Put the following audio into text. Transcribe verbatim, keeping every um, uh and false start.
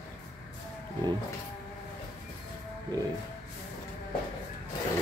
Hmm. Okay.